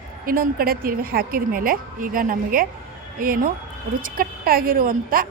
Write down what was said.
ಇನ್ನೊಂದು ಕಡೆ ತಿರುವಿ ಹಾಕಿದ ಮೇಲೆ ಈಗ ನಮಗೆ ಏನು ರುಚಿಕಟ್ಟಾಗಿರುವಂಥ.